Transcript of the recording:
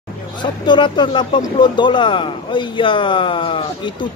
180 dolar. Oh iya, itu.